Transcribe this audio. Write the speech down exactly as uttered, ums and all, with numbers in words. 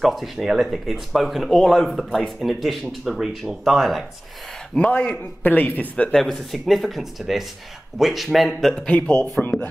Scottish Neolithic. It's spoken all over the place in addition to the regional dialects. My belief is that there was a significance to this, which meant that the people from the